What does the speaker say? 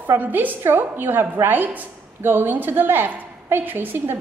From this stroke, you have right going to the left by tracing the